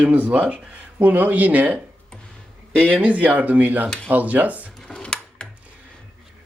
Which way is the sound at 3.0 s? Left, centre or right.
Right.